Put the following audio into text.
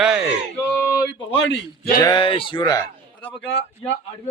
जय भवानी. जय शिवराय. आता बघा, या आडव्या.